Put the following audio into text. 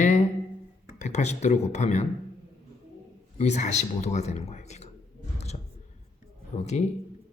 180도를 곱하면 여기 45도가 되는 거예요. 여기가. 그죠? 여기.